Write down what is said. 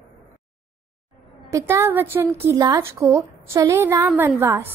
पिता वचन की लाज को चले राम वनवास।